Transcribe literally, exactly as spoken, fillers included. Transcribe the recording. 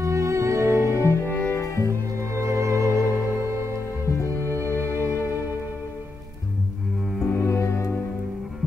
(no speech)